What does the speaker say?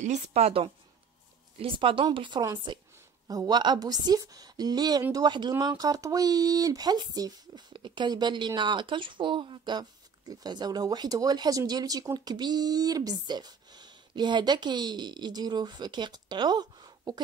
L'espadon. L'espadon بالفرنسي هو أبو سيف اللي عنده واحد المنقار طويل بحال السيف، كيبان لينا كنشوفوه هكا في التلفازه ولا هو، حيت هو الحجم ديالو تيكون كبير بزاف، لهذا كيديروه كيقطعوه.